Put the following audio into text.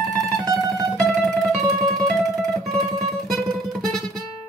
(no speech)